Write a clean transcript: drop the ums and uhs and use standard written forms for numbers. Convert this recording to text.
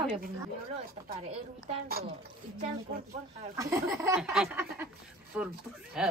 Yolo tapare erutar do. Ichal por por. Por por.